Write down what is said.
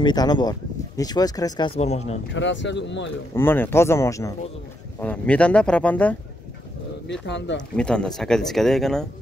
Metani bor. Necha foiz kraskasi bor mashinani? Kraskasi umuman yo'q. Umuman yo'q, toza mashina. Toza mashina. Metanda, propanda? Metanda. Metanda, sakadiskada ekan.